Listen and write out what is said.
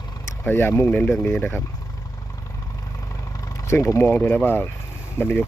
พยายามมุ่งเน้นเรื่องนี้นะครับ ซึ่งผมมองดูแล้วว่ามันมีโอ